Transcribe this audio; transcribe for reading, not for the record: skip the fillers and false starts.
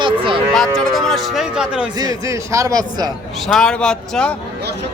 বাচ্চা। বাচ্চাটা তো মনে হয় সেই জাতের হয়েছে। জি জি, ষাঁড় বাচ্চা। ষাঁড় বাচ্চা। দর্শক।